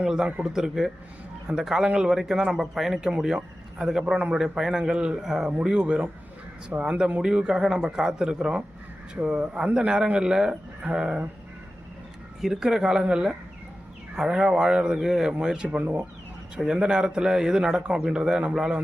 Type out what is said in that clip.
தான் கொடுத்துருக்கு. அந்த காலங்கள் வரைக்கும் தான் நம்ம பயணிக்க முடியும். அதுக்கப்புறம் நம்மளுடைய பயணங்கள் முடிவு பெறும். ஸோ அந்த முடிவுக்காக நம்ம காத்திருக்கிறோம். ஸோ அந்த நேரங்களில் இருக்கிற காலங்களில் அழகாக வாழறதுக்கு முயற்சி பண்ணுவோம். ஸோ எந்த நேரத்தில் எது நடக்கும் அப்படின்றத நம்மளால்.